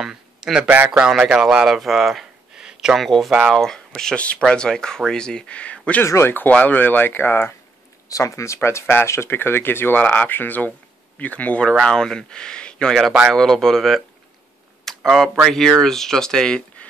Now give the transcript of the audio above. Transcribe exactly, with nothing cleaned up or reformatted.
Um, in the background, I got a lot of uh, Jungle Vow, which just spreads like crazy, which is really cool. I really like uh, something that spreads fast just because it gives you a lot of options. You can move it around, and you only got to buy a little bit of it. Uh, right here is just a